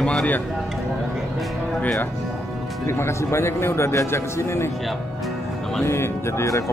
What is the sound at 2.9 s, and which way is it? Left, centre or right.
Speech, left.